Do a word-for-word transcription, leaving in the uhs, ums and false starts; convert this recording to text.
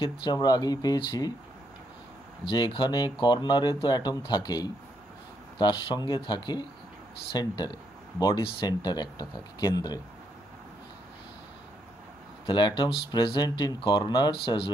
ক্ষেত্রে আমরা আগেই পেয়েছি যে এখানে কর্নারে তো অ্যাটম থাকেই, তার সঙ্গে থাকে সেন্টারে, বডির সেন্টারে একটা থাকে, কেন্দ্রে। তাহলে atoms present in corners as.